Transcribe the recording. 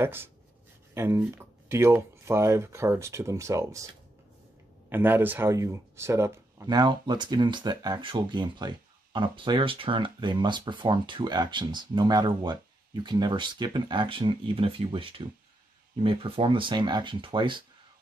Decks and deal 5 cards to themselves. And that is how you set up. Now let's get into the actual gameplay. On a player's turn, they must perform 2 actions, no matter what. You can never skip an action even if you wish to. You may perform the same action twice.